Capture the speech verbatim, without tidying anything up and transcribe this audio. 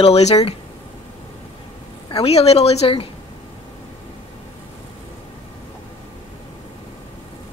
Little lizard? Are we a little lizard?